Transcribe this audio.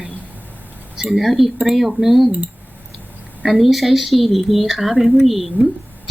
เสร็จแล้วอีกประโยคนึง อันนี้ใช้ she หรือ he คะเป็นผู้หญิง